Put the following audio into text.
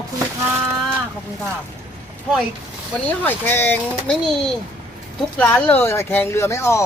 อบคุณค่ะ ขอบคุณค่ะ หอยวันนี้หอยแครงไม่มี ทุกร้านเลยหอยแครงเรือไม่ออก